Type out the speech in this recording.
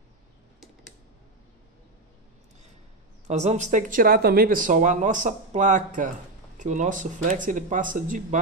Nós vamos ter que tirar também, pessoal, a nossa placa, que o nosso flex ele passa